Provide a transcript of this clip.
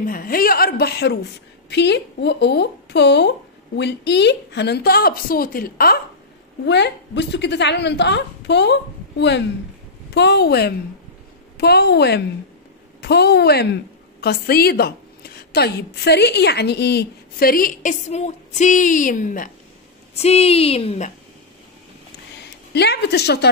هي أربع حروف P و O po، وال E هننطقها بصوت الأ. وبصوا كده تعالوا ننطقها poem poem poem poem، قصيدة. طيب فريق يعني إيه؟ فريق اسمه team team. لعبة الشطرنج.